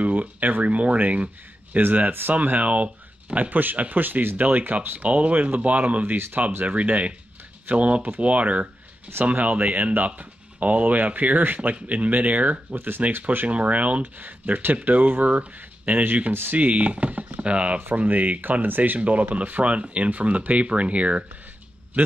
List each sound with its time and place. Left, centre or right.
0.0 s speech: right
1.8 s speech: right
2.4 s speech: right
4.4 s speech: right
6.1 s speech: right
6.6 s speech: right
12.7 s speech: right
13.5 s speech: right
14.2 s speech: right
17.4 s speech: right
17.9 s speech: right
18.9 s speech: right
19.6 s speech: right